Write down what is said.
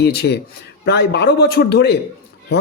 দিয়েছে। প্রায় 12 বছর ধরে।